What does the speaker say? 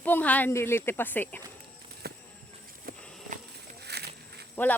Pong ha, hindi liti pasi. Wala.